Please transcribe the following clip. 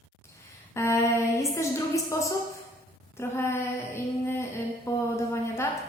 Jest też drugi sposób, trochę inny podawania dat.